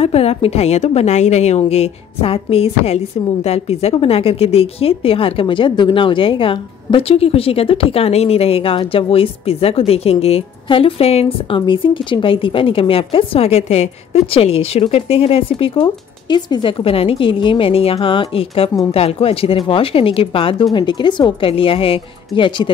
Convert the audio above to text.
पर आप मिठाइयाँ तो बना ही रहे होंगे, साथ में इस हेल्दी से मूंग दाल पिज़्ज़ा को बना करके देखिए, त्योहार का मज़ा दुगना हो जाएगा। बच्चों की खुशी का तो ठिकाना ही नहीं रहेगा जब वो इस पिज़्ज़ा को देखेंगे। Hello friends, amazing kitchen by Deepa Nigam में आपका स्वागत है। तो चलिए शुरू करते हैं रेसिपी को। इस पिज़्ज़ा को बनाने के लिए मैंने यहाँ 1 कप मूंग दाल को अच्छी तरह वॉश करने के बाद 2 घंटे के लिए सोक कर लिया है। ये अच्छी तरह